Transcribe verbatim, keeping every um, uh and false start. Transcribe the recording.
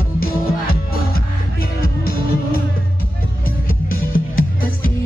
Kuat atimu.